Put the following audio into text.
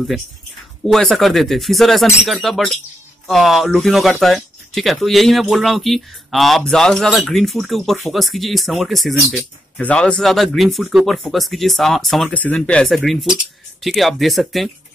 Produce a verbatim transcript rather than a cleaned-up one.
हैं, वो ऐसा कर देते हैं। फिशर ऐसा नहीं करता, बट लुटिनो करता है, ठीक है। तो यही मैं बोल रहा हूँ कि आप ज्यादा से ज्यादा ग्रीन फूड के ऊपर फोकस कीजिए इस समर के सीजन पे, ज्यादा से ज्यादा ग्रीन फूड के ऊपर फोकस कीजिए समर के सीजन पे, ऐसा ग्रीन फूड, ठीक है, आप दे सकते हैं।